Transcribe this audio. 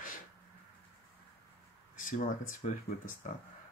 Jesi imala kad si prvi puta stala?